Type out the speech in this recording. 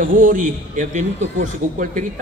Lavori è avvenuto forse con qualche ritardo.